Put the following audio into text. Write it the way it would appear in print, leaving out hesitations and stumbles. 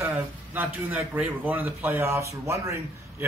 Not doing that great. We're going to the playoffs. We're wondering